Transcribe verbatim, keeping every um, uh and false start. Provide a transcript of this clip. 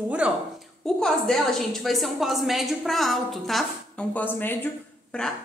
Ó. O cos dela, gente, vai ser um cos médio pra alto, tá? É um cos médio pra